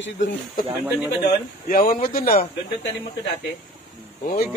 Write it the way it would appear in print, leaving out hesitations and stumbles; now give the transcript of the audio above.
Si Don. Doon, di ba doon? Yaman mo dun ah. Doon tanim mo to dati. Uy,